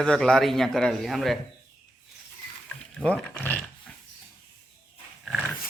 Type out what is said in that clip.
તો એક લારી અહીંયા કરાવી આમ રે હો.